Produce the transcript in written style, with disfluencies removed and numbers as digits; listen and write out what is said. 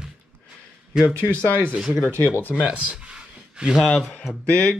You have two sizes. Look at our table, it's a mess. You have a big